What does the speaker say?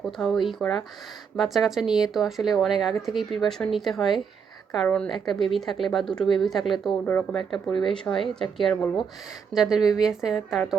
কোথাও ই করা। বাচ্চা কাচ্চা নিয়ে তো আসলে অনেক আগে থেকেই প্রিপারেশন নিতে হয়, কারণ একটা বেবি থাকলে বা দুটো বেবি থাকলে তো অন্যরকম একটা পরিবেশ হয়, যা কি আর বলবো। যাদের বেবি আছে তারা তো।